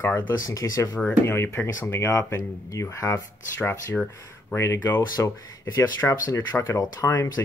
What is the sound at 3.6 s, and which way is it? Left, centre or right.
Speech, left.